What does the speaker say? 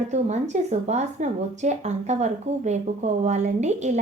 మంచి సువాసన వచ్చే అంతవరకు వేపుకోవాలండి. ఇలా.